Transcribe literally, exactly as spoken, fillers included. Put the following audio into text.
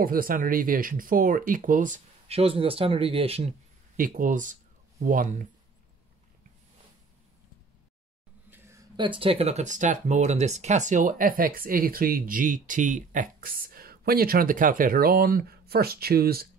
For the standard deviation, four equals, shows me the standard deviation equals one. Let's take a look at stat mode on this Casio F X eighty-three G T X. When you turn the calculator on, first choose